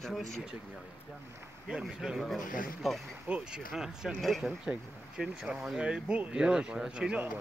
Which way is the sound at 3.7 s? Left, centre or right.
Centre.